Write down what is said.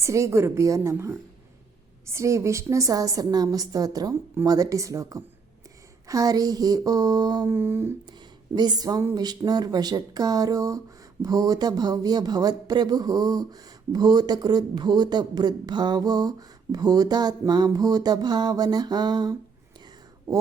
శ్రీ గురుభ్యో నమః. శ్రీ విష్ణు సహస్రనామ స్తోత్రం మొదటి శ్లోకం. హరి ఓం. విశ్వం విష్ణుర్వషట్కారో భూతభవ్య భవత్ప్రభుః భూతకృద్భూతభృద్భావో భూతాత్మా భూతభావనః.